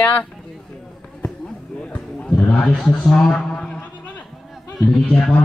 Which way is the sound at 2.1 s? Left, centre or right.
Centre.